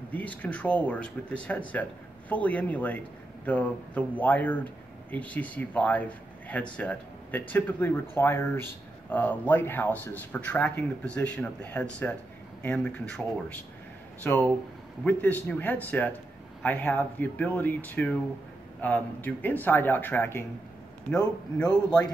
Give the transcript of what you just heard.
These controllers with this headset fully emulate the wired HTC Vive headset that typically requires lighthouses for tracking the position of the headset and the controllers. So with this new headset, I have the ability to do inside-out tracking, no.